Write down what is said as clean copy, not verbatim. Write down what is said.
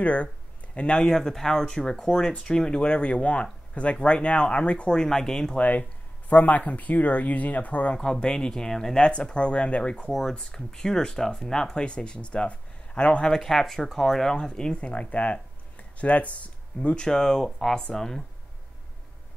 And now you have the power to record it, stream it, do whatever you want. Because like right now, I'm recording my gameplay from my computer using a program called Bandicam, and that's a program that records computer stuff and not PlayStation stuff. I don't have a capture card. I don't have anything like that. So that's mucho awesome.